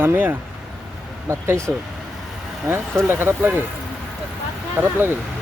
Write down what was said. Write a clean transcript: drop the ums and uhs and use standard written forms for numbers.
মিয়া ভাত খাইছো? হ্যাঁ, শরীরটা খারাপ লাগে? খারাপ লাগে?